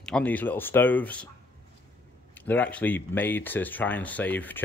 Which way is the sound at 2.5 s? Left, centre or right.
Centre.